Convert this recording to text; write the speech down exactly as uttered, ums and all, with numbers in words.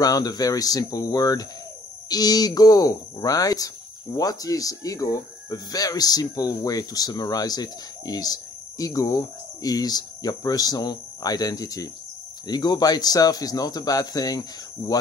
Around a very simple word, ego, right? What is ego? A very simple way to summarize it is ego is your personal identity. Ego by itself is not a bad thing. What